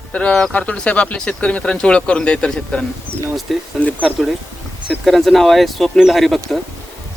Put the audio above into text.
तर खारतोडे साहेब, आपल्या शेतकरी मित्रांची ओळख करून द्या इतर शेतकऱ्यांना. नमस्ते, संदीप खारतोडे. शेतकऱ्यांचं नाव आहे स्वप्नील हरिभक्त.